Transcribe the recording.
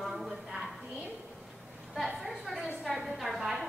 Along with that theme. But first, we're going to start with our Bible.